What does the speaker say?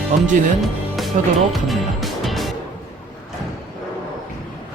엄지는 펴도록 합니다.